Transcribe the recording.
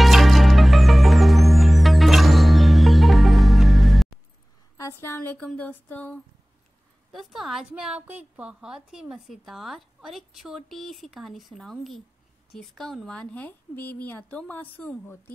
अस्सलाम वालेकुम दोस्तों, आज मैं आपको एक बहुत ही मज़ेदार और एक छोटी सी कहानी सुनाऊंगी जिसका उन्वान है बीवियां तो मासूम होती।